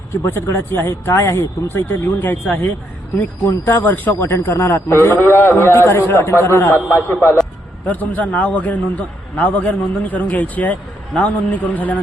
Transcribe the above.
की बचत गटाची आहे, काय आहे, तुमचं इथे लिहून घ्यायचं आहे. तुम्ही कोणता वर्कशॉप अटेंड करणार आहात, म्हणजे कोणती कार्यशाळा अटेंड करणार आहात, तर तुमचं नाव वगैरे नोंदणी करून घ्यायची आहे. नाव नोंदणी करून झाल्यानंतर.